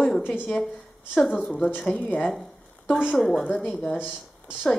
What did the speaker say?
有这些摄制组的成员，都是我的那个摄。